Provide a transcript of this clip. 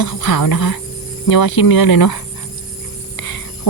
ขาวๆนะคะอย่าว่าชิ้นเนื้อเลยเนาะ